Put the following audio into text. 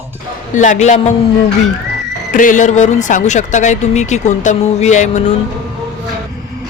लागला मग मूवी. ट्रेलरवरून सांगू शकता काय तुम्ही की कोणता मूवी आहे म्हणून?